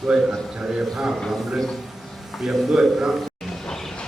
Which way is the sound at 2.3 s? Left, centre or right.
Centre.